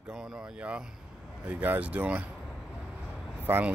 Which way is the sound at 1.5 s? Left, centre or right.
Right.